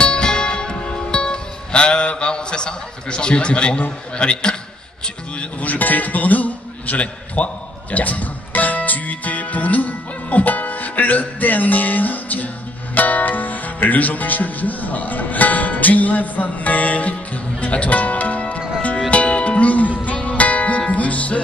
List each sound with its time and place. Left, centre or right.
0.0 s music: left
4.2 s a man's voice: left
5.6 s a man's voice: left
7.0 s speech: left
19.0 s music: left